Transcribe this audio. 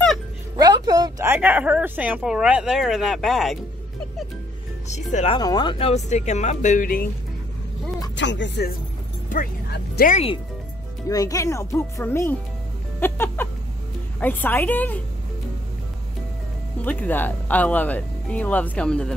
Ro pooped. I got her sample right there in that bag. She said, I don't want no stick in my booty. Tonka says, bring it. I dare you. You ain't getting no poop from me. Are you excited? Look at that. I love it. He loves coming to the